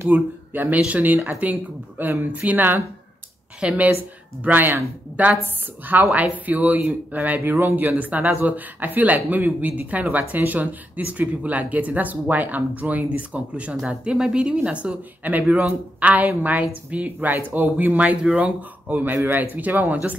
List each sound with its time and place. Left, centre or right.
0.0 s speech: right